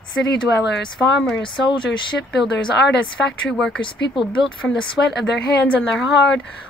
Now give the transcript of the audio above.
City dwellers, farmers, soldiers, shipbuilders, artists, factory workers, people built from the sweat of their hands and their hard